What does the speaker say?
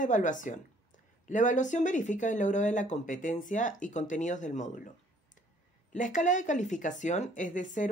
Evaluación. La evaluación verifica el logro de la competencia y contenidos del módulo. La escala de calificación es de 0